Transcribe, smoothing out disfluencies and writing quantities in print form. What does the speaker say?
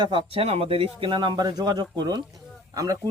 চাচ্ছেন আমাদের স্ক্রিনের নাম্বারে যোগাযোগ করুন। আমরা।